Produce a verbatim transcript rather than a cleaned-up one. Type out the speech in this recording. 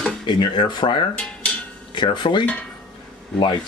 in your air fryer carefully, like